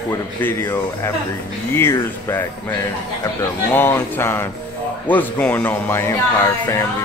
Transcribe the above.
With a video after years back, man. After a long time. What's going on, my Empire family?